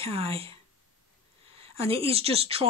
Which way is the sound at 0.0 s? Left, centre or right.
Centre.